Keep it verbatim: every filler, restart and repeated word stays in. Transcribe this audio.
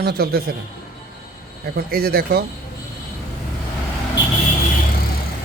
চলতেছে না। এখন এই যে দেখো।